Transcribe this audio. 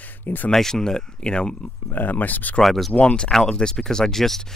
information that, you know, my subscribers want out of this, because I just